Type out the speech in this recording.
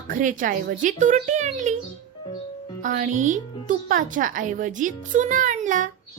साखरेच्या ऐवजी तुरटी आणली आणि तुपाच्या ऐवजी चुना आणला.